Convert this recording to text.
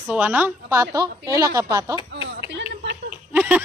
So ano? Pato? Kaila ka pato? Oh, apila ng pato.